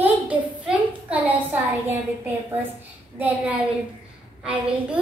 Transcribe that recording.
Take different colors origami papers. Then I will do.